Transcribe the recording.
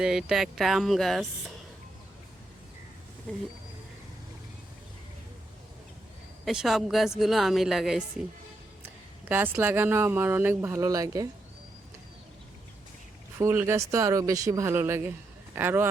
এটা একটা আম গাছ। এই সব গাছগুলো আমি লাগাইছি। গাছ লাগানো আমার অনেক ভালো লাগে। ফুল গাছ তো আরও বেশি ভালো লাগে। আরও।